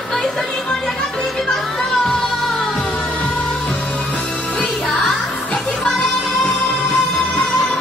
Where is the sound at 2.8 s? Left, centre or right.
Left.